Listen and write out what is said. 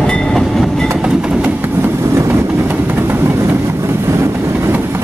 (no speech)